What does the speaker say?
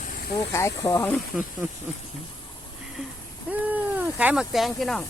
ผู้ขายของ ขายหมักแตงพี่น้อง